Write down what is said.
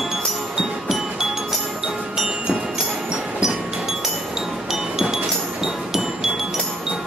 (no speech)